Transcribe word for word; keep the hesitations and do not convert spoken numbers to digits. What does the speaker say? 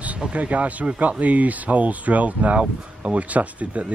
Okay guys, so we've got these holes drilled now and we've tested that.